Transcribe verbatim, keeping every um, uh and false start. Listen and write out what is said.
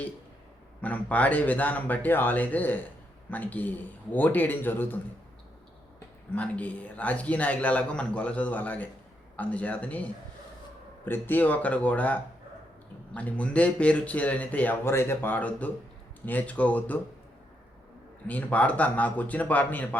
మనం పాడే విధానం బట్టి వాళ్ళైతే మనకి ఓటు వేయడం జరుగుతుంది. మనకి రాజకీయ నాయకులు ఎలాగో మన గొల్ల చదువు అలాగే. అందుచేతని ప్రతి ఒక్కరు కూడా మన ముందే పేరు వచ్చేయాలని అయితే ఎవరైతే పాడొద్దు, నేర్చుకోవద్దు. నేను పాడతాను, నాకు వచ్చిన పాట నేను.